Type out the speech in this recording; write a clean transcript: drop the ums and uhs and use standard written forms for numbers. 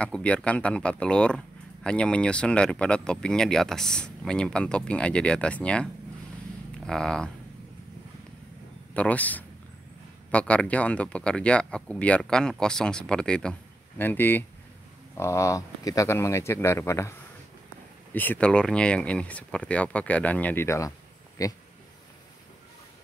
Aku biarkan tanpa telur, hanya menyusun daripada toppingnya di atas, menyimpan topping aja di atasnya. Terus pekerja untuk pekerja aku biarkan kosong seperti itu. Nanti kita akan mengecek daripada isi telurnya yang ini seperti apa keadaannya di dalam. Oke.